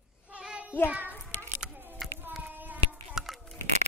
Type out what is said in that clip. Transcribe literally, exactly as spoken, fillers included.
Yes.